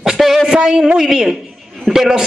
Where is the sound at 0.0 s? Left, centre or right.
Centre.